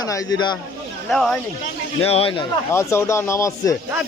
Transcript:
নাই যেটা নেওয়া হয় নাই। আচ্ছা, ওটা নামাচ্ছে।